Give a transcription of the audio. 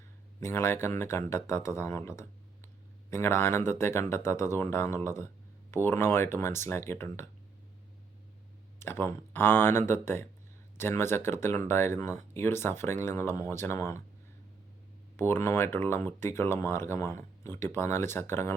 നിങ്ങളെ തന്നെ കണ്ടെത്താത്തതാണെന്നുള്ളത്, നിങ്ങളുടെ ആനന്ദത്തെ കണ്ടെത്താത്തത് കൊണ്ടാണെന്നുള്ളത് പൂർണ്ണമായിട്ട് മനസ്സിലാക്കിയിട്ടുണ്ട്. അപ്പം ആ ആനന്ദത്തെ ജന്മചക്രത്തിലുണ്ടായിരുന്ന ഈ ഒരു സഫറിങ്ങിൽ നിന്നുള്ള മോചനമാണ്, പൂർണ്ണമായിട്ടുള്ള മുക്തിക്കുള്ള മാർഗമാണ്. 114 ചക്രങ്ങൾ.